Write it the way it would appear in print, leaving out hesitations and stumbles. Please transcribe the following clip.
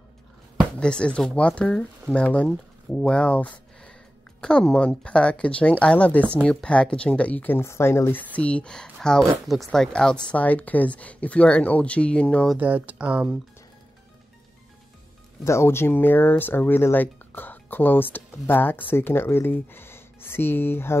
This is the Watermelon Wellth. Come on, packaging. I love this new packaging that you can finally see how it looks like outside, because if you are an OG, you know that the OG mirrors are really like closed back, so you cannot really see how